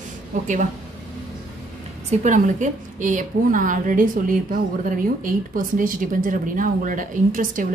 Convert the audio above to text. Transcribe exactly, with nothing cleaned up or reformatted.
ஓகேவா? ஸோ இப்போ நம்மளுக்கு எப்பவும் நான் ஆல்ரெடி சொல்லியிருப்பேன், ஒவ்வொரு தடவையும் eight percentage debenture அப்படின்னா அவங்களோட இன்ட்ரெஸ்ட் எவ்வளோ?